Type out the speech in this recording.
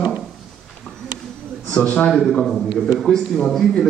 Sociali ed economiche. Per questi motivi.